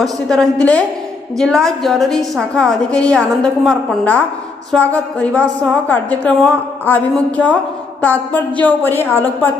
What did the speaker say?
ଉପସ୍ଥିତ ରହିଥିଲେ। ଜିଲ୍ଲା ଜରୁରୀ ଶାଖା ଅଧିକାରୀ ଆନନ୍ଦ କୁମାର ପଣ୍ଡା ସ୍ୱାଗତ କରିବା ସହ କାର୍ଯ୍ୟକ୍ରମ ଆଭିମୁଖ୍ୟ ତାତ୍ପର୍ଯ୍ୟ ଉପରେ ଆଲୋକପାତ।